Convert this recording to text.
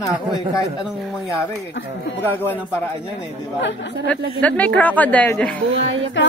Na ako eh, kahit anong mangyari eh. Magagawa ng paraan yan eh, di ba? That may crocodile dyan. Buhaya po.